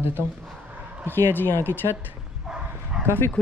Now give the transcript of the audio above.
देता हूँ। ये है जी यहाँ की छत, काफ़ी।